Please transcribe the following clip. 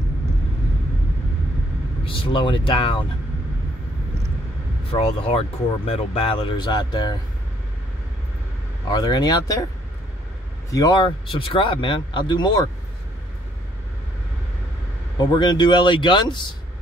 Slowing it down for all the hardcore metal balladers out there. Are there any out there? If you are, subscribe, man. I'll do more. But we're going to do LA Guns.